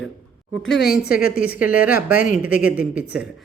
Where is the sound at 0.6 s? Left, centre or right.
Left.